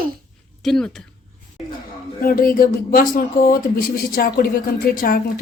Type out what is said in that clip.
ತಿನ್ ಮತ್ತೆ. ನೋಡ್ರಿ, ಈಗ ಬಿಗ್ ಬಾಸ್ ನೋಡ್ಕೋತ ಬಿಸಿ ಬಿಸಿ ಚಹಾ ಕುಡಿಬೇಕಂತೇಳಿ ಚಹಾ.